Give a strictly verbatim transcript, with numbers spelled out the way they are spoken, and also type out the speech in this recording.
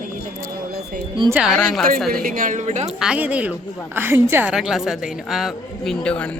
അഞ്ചാറാം class. ആകെ ഇതേ ഉള്ളൂ. അഞ്ചാറാം ക്ലാസ് അതേനു ആ വിൻഡോ കാണുന്നത്.